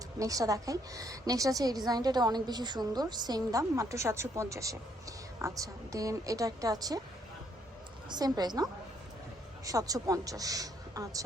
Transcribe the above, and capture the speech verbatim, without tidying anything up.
নেক্সটটা দেখাই। নেক্সট আছে এই ডিজাইনটা, এটা অনেক বেশি সুন্দর, সেম দাম মাত্র সাতশো পঞ্চাশে। আচ্ছা, দেন এটা একটা আছে, সেম প্রাইস না, সাতশো পঞ্চাশ। আচ্ছা।